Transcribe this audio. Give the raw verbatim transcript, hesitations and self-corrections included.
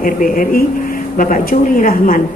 R B R I, Bapak Juri Rahman.